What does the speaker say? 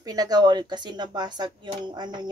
Pinagawa ulit kasi nabasag yung ano niya.